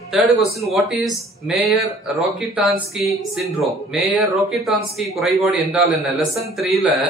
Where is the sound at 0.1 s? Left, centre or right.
Centre.